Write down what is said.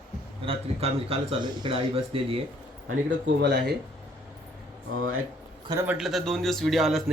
रात्री काल, म्हणजे कालच आलो. इकडे आई बसलेली आहे आणि इकडे कोमल आहे. खरं म्हटलं तर 2 दिवस व्हिडिओ आलाच नाही.